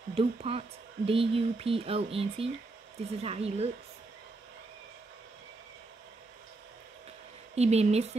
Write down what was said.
DuPont, D-U-P-O-N-T. This is how he looks. He been missing.